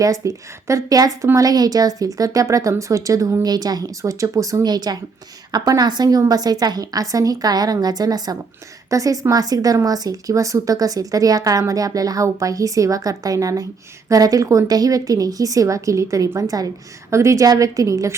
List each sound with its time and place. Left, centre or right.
0.0 s a woman's voice: right
3.4 s a woman's voice: right
4.0 s a woman's voice: right
17.1 s a woman's voice: right